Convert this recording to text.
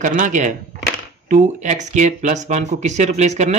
करना क्या है, 2x square plus 1 को किससे रिप्लेस करना है?